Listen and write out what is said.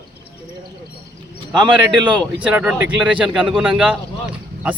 కామారెడ్డిలో ఇచ్చినటువంటి డిక్లరేషన్కి అనుగుణంగా.